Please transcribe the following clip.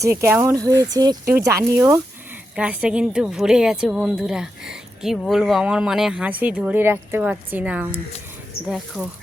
যে কেমন হয়েছে একটু জানিও। গাছটা কিন্তু ভরে গেছে বন্ধুরা, কি বলবো, আমার মানে হাসি ধরে রাখতে পারছি না আমি। দেখো।